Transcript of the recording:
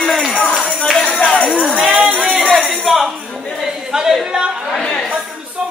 Alléluia. Il est vivant. Alléluia. Parce que nous sommes